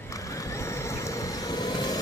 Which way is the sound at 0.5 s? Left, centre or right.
Left.